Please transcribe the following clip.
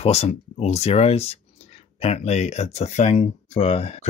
Wasn't all zeros. Apparently it's a thing for